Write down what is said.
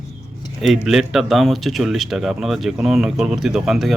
এই ব্লেডটার দাম হচ্ছে 40 টাকা। আপনারা যে কোনো নিকটবর্তী দোকান থেকে।